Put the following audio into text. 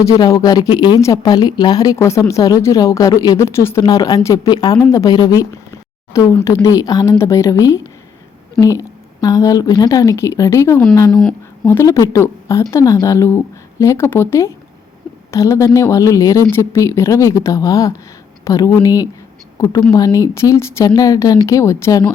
సరోజీరావు గారికి ఏం చెప్పాలి? లహరి కోసం సరోజీరావు గారు ఎదురు చూస్తున్నారు అని చెప్పి ఆనంద భైరవి ఉంటుంది. ఆనంద భైరవి, నీ నాదాలు వినటానికి రెడీగా ఉన్నాను, మొదలుపెట్టు ఆర్తనాదాలు. లేకపోతే తలదన్నే వాళ్ళు లేరని చెప్పి విర్రవీగుతావా? పరువుని కుటుంబాన్ని చీల్చి చెండాడటానికే వచ్చాను.